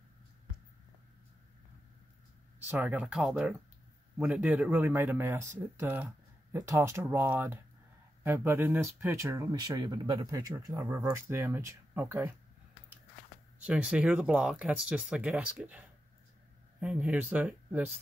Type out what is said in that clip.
Sorry, I got a call there. When it did, it really made a mess. It tossed a rod. But in this picture, let me show you a better picture because I reversed the image. Okay. So you can see here the block. That's just the gasket. And here's that's